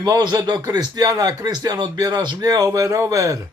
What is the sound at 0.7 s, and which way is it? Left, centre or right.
Speech, right.